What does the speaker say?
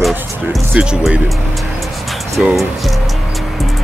Situated. So.